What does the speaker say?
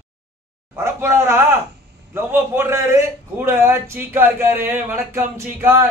வரப்போறாரா? லவ்வ போடுறாரு. கூட சீக்கா இருக்காரு. வணக்கம் சீக்கா.